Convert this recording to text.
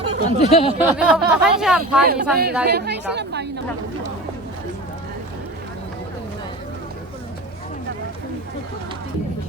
여기서부터 1시간 반 이상 기다립니다.